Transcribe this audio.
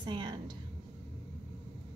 Sand.